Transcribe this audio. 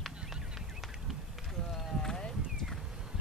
Good.